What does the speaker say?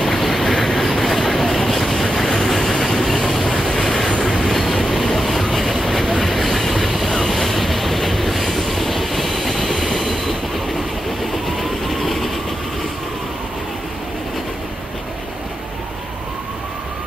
(no speech)